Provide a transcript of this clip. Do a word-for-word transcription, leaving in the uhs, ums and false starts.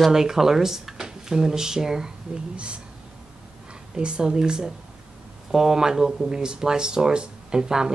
L A Colors. I'm gonna share these. They sell these at all my local beauty supply stores and family.